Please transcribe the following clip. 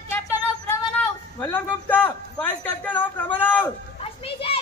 Captain of Raman House. Vallabh Gupta, Vice Captain of Raman House. Ashmi Jain.